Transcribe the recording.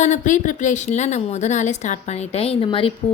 Pre ப்ரிப்பரேஷன்லாம் நான் முத நாளே ஸ்டார்ட் பண்ணிட்டேன். இந்த மாதிரி பூ.